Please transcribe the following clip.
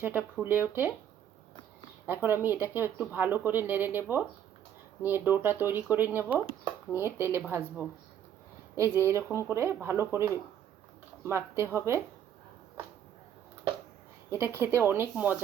সেটা ফুলে ওঠে। এখন আমি এটাকে একটু ভালো করে নেড়ে নেব, নিয়ে ডোটা তৈরি করে নেব, নিয়ে তেলে ভাজবো। এই যে এরকম করে ভালো করে মাখতে হবে। এটা খেতে অনেক মজা।